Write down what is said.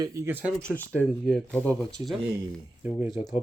이게 새로 출시된 이게 더더더치죠? 예. 요게 저.